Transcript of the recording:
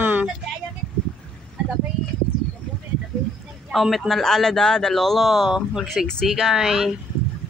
Omet nal-ala da, da lolo. Magsigsigay.